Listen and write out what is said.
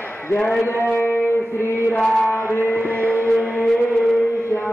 Jai Jai Shri Radhe.